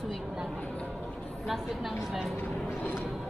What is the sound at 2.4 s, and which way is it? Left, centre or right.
Vehicle, left.